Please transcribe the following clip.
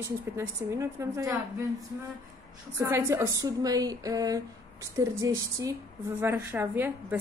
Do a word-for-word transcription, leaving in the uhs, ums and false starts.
dziesięć piętnaście minut nam zajęło. Tak, więc my szukamy. Słuchajcie, o siódmej czterdzieści w Warszawie bez.